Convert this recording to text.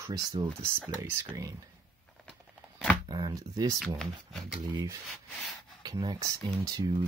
CrystalDiskplay screen. And this one, I believe, connects into